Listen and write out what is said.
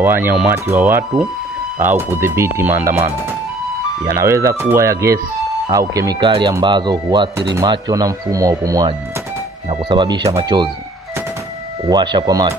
Kutawanya umati wa watu au kudhibiti maandamano. Yanaweza kuwa ya gesi au kemikali ambazo huathiri macho na mfumo wa upumuaji na kusababisha machozi, kuwasha kwa macho.